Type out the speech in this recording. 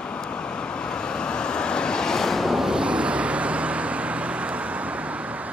(no speech)